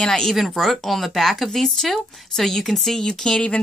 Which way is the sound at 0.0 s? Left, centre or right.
Centre.